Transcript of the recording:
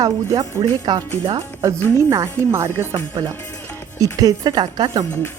जाऊ द्या पुढे काफिला, अजूनी नाही मार्ग संपला, इथेच टाका तंबू.